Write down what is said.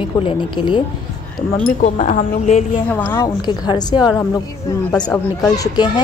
को लेने के लिए। तो मम्मी को हम लोग ले लिए हैं वहाँ उनके घर से और हम लोग बस अब निकल चुके हैं।